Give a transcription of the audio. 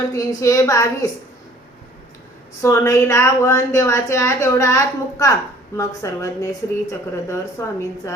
322. सोनईला one देवाच्या देवळात मुक्काम. मग सर्वज्ञ श्री चक्रधर स्वामींचा.